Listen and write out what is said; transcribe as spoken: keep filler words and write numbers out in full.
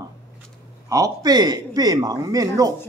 好，背背盲面肉。